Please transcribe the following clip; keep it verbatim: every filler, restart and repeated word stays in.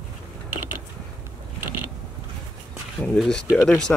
And this is the other side.